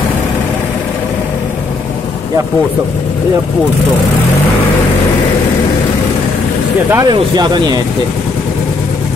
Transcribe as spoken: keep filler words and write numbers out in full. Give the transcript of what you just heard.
E a posto, e a posto. Sfiatare non sfiata niente.